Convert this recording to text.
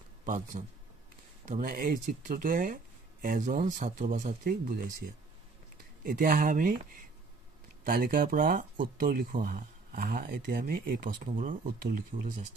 পাঁচজন। তাৰমানে এই চিত্ৰটোৱে এজন ছাত্ৰ বা ছাত্ৰীক বুজাইছে। এতিয়া আহা, আমি তালিকাৰ পৰা উত্তৰ লিখো। আহা, এতিয়া আমি এই প্ৰশ্নবোৰৰ উত্তৰ লিখিবলৈ চেষ্টা।